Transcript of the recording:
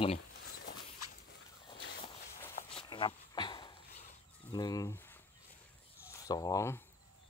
มื้อนี้ นับ หนึ่ง สอง